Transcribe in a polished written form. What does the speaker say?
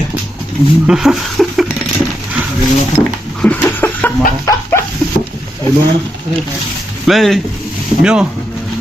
ಲೇ ಮ್ಯೋ.